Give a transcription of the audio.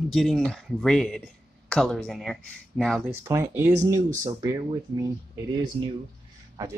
Getting red colors in there. Now this plant is new, so bear with me. It is new. I